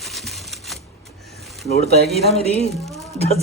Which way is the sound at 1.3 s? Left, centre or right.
Centre.